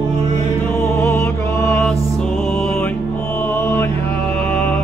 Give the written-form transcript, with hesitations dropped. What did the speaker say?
Boldogasszony anyámnak.